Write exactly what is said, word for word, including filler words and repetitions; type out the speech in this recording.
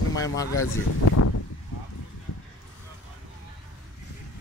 Numai magazin.